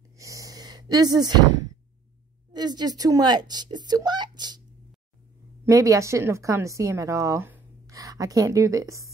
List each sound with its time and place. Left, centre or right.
0.2 s a sound: centre
2.5 s speech: centre
5.7 s a woman's voice: centre